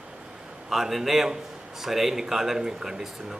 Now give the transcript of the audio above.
ఆ నిర్ణయం సరైనది కాదని మేము ఖండిస్తున్నాం.